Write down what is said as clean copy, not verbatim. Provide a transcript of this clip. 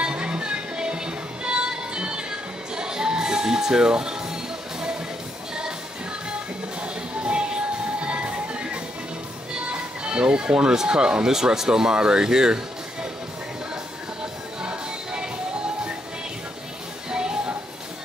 The detail. No corners cut on this resto mod right here.